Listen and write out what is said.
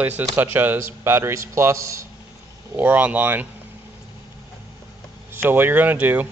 Places such as Batteries Plus or online. So what you're going to do